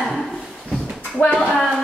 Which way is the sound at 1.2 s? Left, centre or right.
Left.